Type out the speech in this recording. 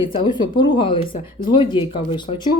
Ось о, поругалися, злодійка вийшла. Чого?